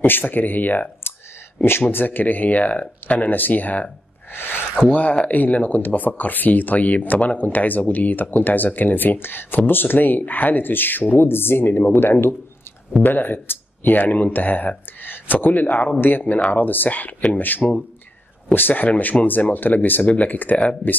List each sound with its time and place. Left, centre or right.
0.0 s speech: left
1.6 s speech: left
4.3 s speech: left
5.3 s speech: left